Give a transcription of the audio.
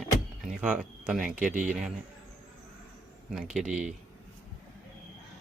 อันนี้ก็ตำแหน่งเกียร์ D นะครับเนี่ย ตำแหน่งเกียร์ D